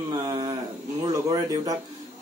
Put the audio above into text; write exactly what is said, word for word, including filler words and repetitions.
মোৰ লগৰে দেউতাক।